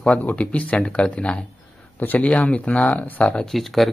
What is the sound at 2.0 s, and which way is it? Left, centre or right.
Speech, left.